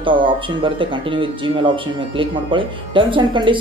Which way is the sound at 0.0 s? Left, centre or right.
Right.